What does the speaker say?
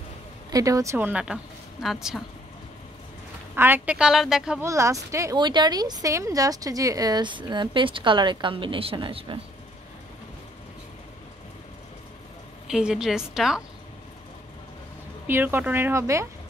এটা হচ্ছে ওড়নাটা। আচ্ছা, আর একটা কালার দেখাবো লাস্টে, ওইটারই সেম, জাস্ট যে পেস্ট কালারের কম্বিনেশন আসবে। এই যে ড্রেসটা পিওর কটনের হবে।